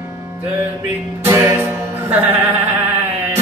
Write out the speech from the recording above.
The big.